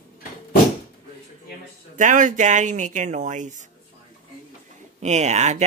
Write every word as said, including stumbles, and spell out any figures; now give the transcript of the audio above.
That was Daddy making noise. Yeah.